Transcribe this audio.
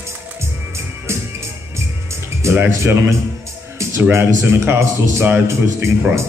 Relax, gentlemen. Serratus intercostal side twisting crunch.